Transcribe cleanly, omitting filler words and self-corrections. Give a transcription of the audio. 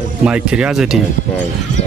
My curiosity.